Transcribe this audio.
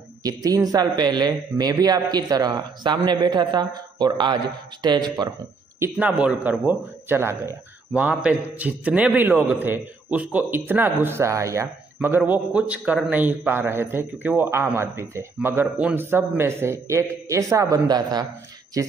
कि 3 साल पहले मैं भी आपकी तरह सामने बैठा था और आज स्टेज पर हूँ। इतना बोलकर वो चला गया। वहाँ पे जितने भी लोग थे उसको इतना गुस्सा आया, मगर वो कुछ कर नहीं पा रहे थे क्योंकि वो आम आदमी थे। मगर उन सब में से एक ऐसा बंदा था जिस।